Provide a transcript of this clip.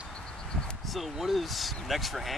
So what is next for